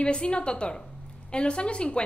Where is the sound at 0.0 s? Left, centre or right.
Left.